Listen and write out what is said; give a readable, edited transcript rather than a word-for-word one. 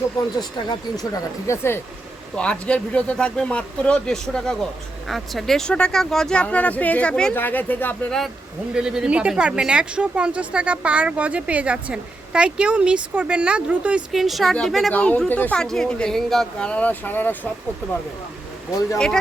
50 টাকা, 300 টাকা, ঠিক আছে? তো আজকের ভিডিওতে থাকবে মাত্র 150 টাকা গজ। আচ্ছা, 150 টাকা গজে আপনারা পেয়ে যাবেন। জায়গা থেকে আপনারা হোম ডেলিভারি নিতে পারবেন। 150 টাকা পার গজে পেয়ে যাচ্ছেন। তাই কেউ মিস করবেন না, দ্রুত স্ক্রিনশট দিবেন এবং দ্রুত পাঠিয়ে দিবেন। লেহেঙ্গা, গারারা, সারারা সব করতে পারবেন। গোল জামা। এটা।